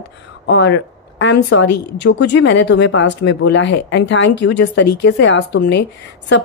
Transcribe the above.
और I am sorry जो कुछ भी मैंने तुम्हें पास्ट में बोला है, and thank you जिस तरीके से आज तुमने सब।